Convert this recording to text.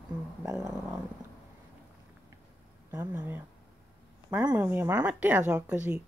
Bella domanda. Mamma mia. Mamma mia, ma la mattina sono così.